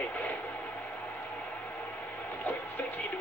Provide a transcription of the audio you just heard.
Quick thinking to